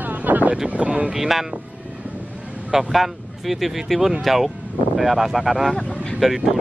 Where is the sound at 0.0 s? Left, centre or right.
Right.